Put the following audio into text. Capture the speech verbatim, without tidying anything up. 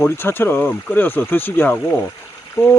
보리차처럼 끓여서 드시게 하고 또.